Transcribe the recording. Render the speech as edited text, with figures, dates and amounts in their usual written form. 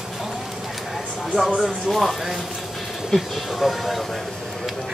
You got whatever you want, man. I love Mega Man.